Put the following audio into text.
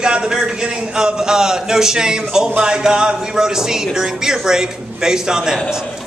Got the very beginning of No Shame. Oh my God, we wrote a scene during beer break based on that.